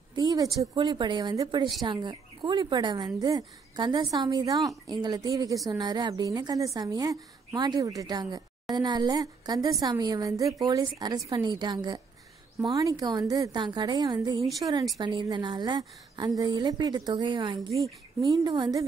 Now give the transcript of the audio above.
தீ வச்ச கூலிப்படையை வந்து பிடிச்சிட்டாங்க. கூலிப்படை வந்து கந்தசாமி தான் எங்களை தீ வைக்க சொன்னாரு அப்படின்னு கந்தசாமியை மாட்டி விட்டுட்டாங்க. அதனால கந்தசாமியை வந்து போலீஸ் அரெஸ்ட் பண்ணிட்டாங்க. மாணிக்கம் வந்து தான் கடையை வந்து இன்சூரன்ஸ் பண்ணியிருந்தனால அந்த இழப்பீடு தொகையை வாங்கி மீண்டும் வந்து.